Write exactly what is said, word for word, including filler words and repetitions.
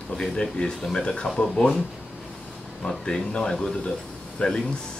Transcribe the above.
Okay, that is the metacarpal bone. Nothing. Now I go to the phalanx.